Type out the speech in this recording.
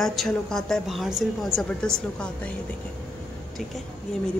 अच्छा लुक आता है, बाहर से भी बहुत ज़बरदस्त लुक आता है, ये देखें, ठीक है। ये मेरी।